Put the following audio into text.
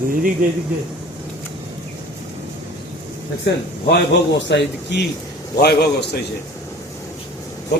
এদিক দিয়ে, এদিক দিয়ে দেখছেন ভয় ভয় অবস্থা, কি ভয় ভয় অবস্থা হয়েছে।